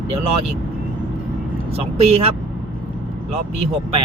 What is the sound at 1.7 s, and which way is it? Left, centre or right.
Speech, right.